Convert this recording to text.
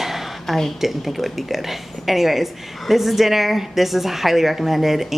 I didn't think it would be good. Anyways, this is dinner. This is highly recommended.